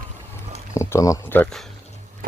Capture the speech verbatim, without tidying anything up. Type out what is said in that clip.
Вот оно так.